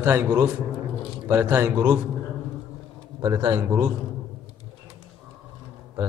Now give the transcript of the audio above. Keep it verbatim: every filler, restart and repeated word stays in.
Palatine groove, palatine groove, palatine groove.